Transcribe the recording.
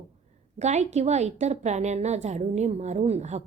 गाय किंवा इतर प्राण्यांना झाडूने मारून.